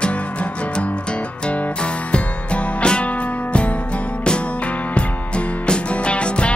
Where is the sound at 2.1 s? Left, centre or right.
Left.